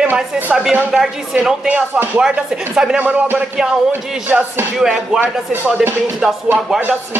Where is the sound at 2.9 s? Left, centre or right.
Right.